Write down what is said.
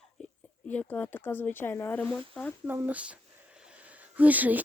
Яка така звичайна ремонтантна в нас лежить.